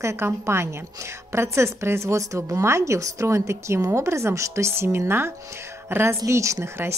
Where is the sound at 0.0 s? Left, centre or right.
Right.